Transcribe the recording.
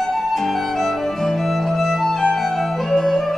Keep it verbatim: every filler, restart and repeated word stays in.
(no speech)